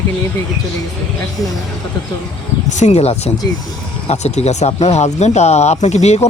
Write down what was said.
নিয়ে ভেঙে চলে গেছে। এখন আমি আপাতত সিঙ্গেল আছেন? জি জি। আচ্ছা ঠিক আছে। আপনার হাজব্যান্ড আপনাকে বিয়ে করা।